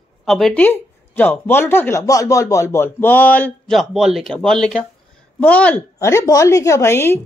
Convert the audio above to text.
अब बेटी जाओ बॉल उठा के लाओ, ball ball ball ball ball, जाओ बॉल लेके आओ, बॉल लेके आओ, बॉल, अरे बॉल लेके आओ भाई।